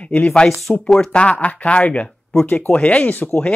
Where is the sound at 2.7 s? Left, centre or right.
Left.